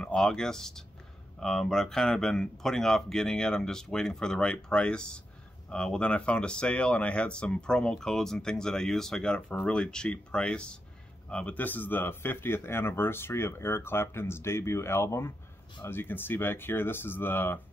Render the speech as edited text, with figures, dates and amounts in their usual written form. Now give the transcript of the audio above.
August, but I've kind of been putting off getting it. I'm just waiting for the right price. Well, then I found a sale and I had some promo codes and things that I used, so I got it for a really cheap price. But this is the 50th anniversary of Eric Clapton's debut album. As you can see back here, this is the